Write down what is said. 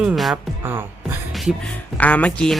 นะครับอ้าว ที่เมื่อกี้